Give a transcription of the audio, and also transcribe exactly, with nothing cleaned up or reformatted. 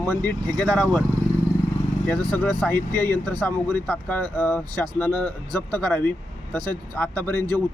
संबंधित ठेकेदारावर त्याचं सगळं साहित्य, यंत्रसामुग्री तात्काळ अ, शासनानं जप्त करावी. तसेच आत्तापर्यंत जे.